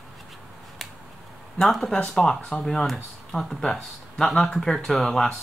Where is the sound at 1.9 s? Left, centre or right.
Centre.